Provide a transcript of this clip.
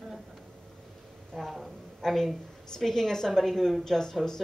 I mean, speaking as somebody who just hosted.